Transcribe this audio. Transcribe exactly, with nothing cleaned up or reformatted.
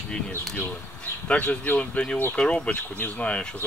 Сделаем. Также сделаем для него коробочку, не знаю, еще.